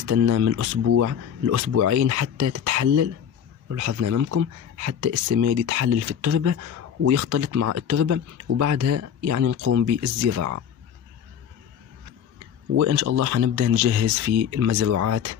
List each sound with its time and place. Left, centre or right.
0.0 s speech: right
12.7 s speech: right